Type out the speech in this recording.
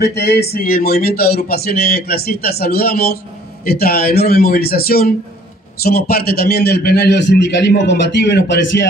PTS y el movimiento de agrupaciones clasistas saludamos esta enorme movilización. Somos parte también del plenario del sindicalismo combativo y nos parecía